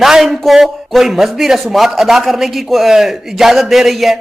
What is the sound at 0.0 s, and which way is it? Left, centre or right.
A man's voice, centre.